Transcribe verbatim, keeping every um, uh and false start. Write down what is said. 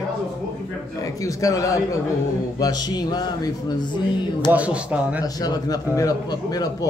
É que os caras olhavam para o baixinho lá, meio franzinho. Vou assustar, né? Achava que na primeira, a primeira.